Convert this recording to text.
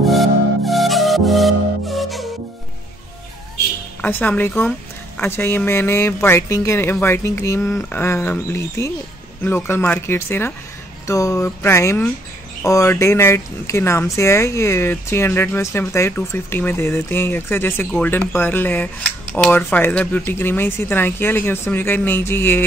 अस्सलाम वालेकुम। अच्छा, ये मैंने वाइटनिंग क्रीम ली थी लोकल मार्केट से ना, तो प्राइम और डे नाइट के नाम से है ये। 300 में उसने बताया, 250 में दे देते हैं ये। अक्सर जैसे गोल्डन पर्ल है और फ़ायदा ब्यूटी क्रीम है, इसी तरह की है। लेकिन उसने मुझे कहा नहीं जी, ये।